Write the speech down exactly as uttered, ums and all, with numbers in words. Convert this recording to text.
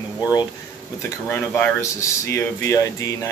The world with the coronavirus is COVID.